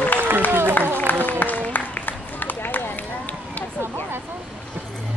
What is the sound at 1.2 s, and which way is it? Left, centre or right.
Run, left.